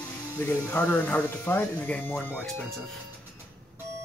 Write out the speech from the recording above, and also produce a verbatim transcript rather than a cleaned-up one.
They're getting harder and harder to find, and they're getting more and more expensive.